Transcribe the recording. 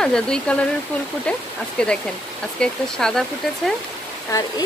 যা দুই কালারের ফুল ফুটে, আজকে দেখেন আজকে একটা সাদা ফুটেছে, আর এই